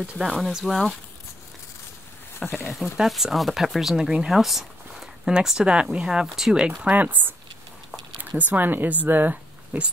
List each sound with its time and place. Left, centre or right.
0.2 s speech: centre
2.3 s speech: left
2.7 s speech: centre
4.3 s a sound: centre
5.3 s speech: centre
6.2 s speech: centre
6.5 s speech: centre
6.9 s speech: right